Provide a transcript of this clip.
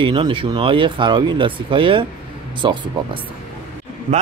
اینا نشونه های خرابی این لاستیک های ساخت سوپاپ هستن.